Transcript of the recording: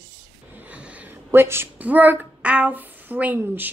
Which broke our friendship.